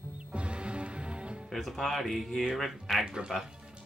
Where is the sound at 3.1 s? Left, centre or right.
Centre.